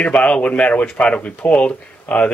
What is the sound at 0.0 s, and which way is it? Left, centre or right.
Speech, left.